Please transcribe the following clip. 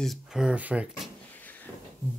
Is perfect.